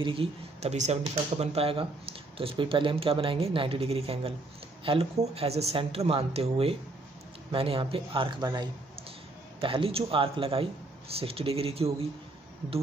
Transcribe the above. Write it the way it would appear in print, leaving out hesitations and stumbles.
की, तभी 75 का बन पाएगा। तो इस पर पहले हम क्या बनाएंगे, 90 डिग्री का एंगल। एल को as a centre मानते हुए मैंने यहाँ पे आर्क बनाई। पहली जो आर्क लगाई 60 डिग्री की होगी।